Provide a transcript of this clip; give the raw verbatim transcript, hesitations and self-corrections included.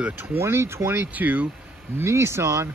The twenty twenty-two Nissan.